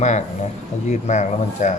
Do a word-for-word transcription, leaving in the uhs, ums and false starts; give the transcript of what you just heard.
มากนะถ้ายืดมากแล้วมันจะ